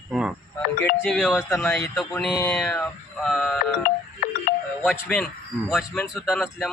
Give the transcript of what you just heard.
गेटची व्यवस्था नाही. इथं कोणी वॉचमॅन सुद्धा नसल्यामुळे.